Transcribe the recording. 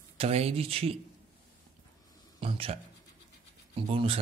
13, non c'è. Bonus.